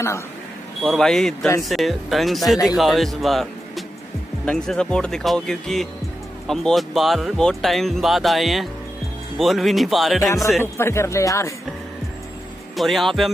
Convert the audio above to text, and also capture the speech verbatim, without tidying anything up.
और भाई ढंग से ढंग से दिखाओ इस बार, ढंग से सपोर्ट दिखाओ, क्योंकि हम बहुत बार बहुत टाइम बाद आए हैं, बोल भी नहीं पा रहे ढंग से। ऊपर कर ले यार। और यहाँ पे हम।